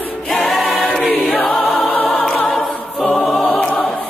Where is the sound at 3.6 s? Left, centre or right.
Centre.